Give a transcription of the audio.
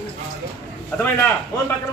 అర్థమైందా? ఫోన్ పక్కన.